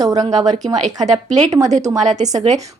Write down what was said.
चौरंगावर किंवा एखाद्या प्लेटमध्ये तुम्हाला ते सगळे.